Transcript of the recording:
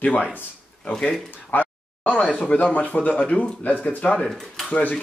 device. Okay. Alright, so without much further ado, let's get started. So as you